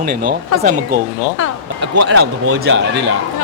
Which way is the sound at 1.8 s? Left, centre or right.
Right.